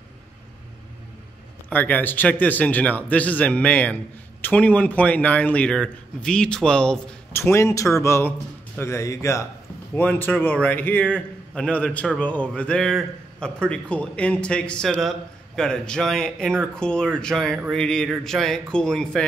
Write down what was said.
All right, guys, check this engine out. This is a MAN 21.9 liter V12 twin turbo. Look at that, you got one turbo right here, another turbo over there, a pretty cool intake setup. Got a giant intercooler, giant radiator, giant cooling fan.